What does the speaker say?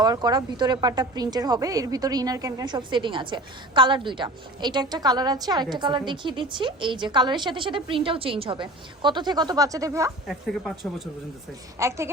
করা, ভিতরে পাটটা প্রিন্টের হবে, এর ভিতরে inner can can সব সেটিং আছে। কালার দুইটা, এটা একটা কালার আছে, আরেকটা কালার দেখিয়ে দিচ্ছি। এই যে কালারের সাথে সাথে প্রিন্টটাও চেঞ্জ হবে। কত থেকে কত বাচ্চাদের ভাইয়া? 1 থেকে 5-6 বছর পর্যন্ত সাইজ। 1 থেকে।